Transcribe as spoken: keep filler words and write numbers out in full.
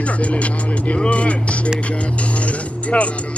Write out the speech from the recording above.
Sell it all and then repeat. Pray God for all. Good.